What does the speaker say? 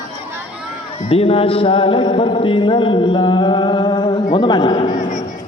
ದಿನ ಶಾಲೆಗೆ ಬರ್ತೀನಲ್ಲ. ಒಂದು ಮ್ಯಾಜಿಕ್.